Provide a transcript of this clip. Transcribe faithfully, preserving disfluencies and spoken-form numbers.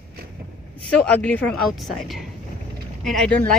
It's so ugly from outside. And I don't like.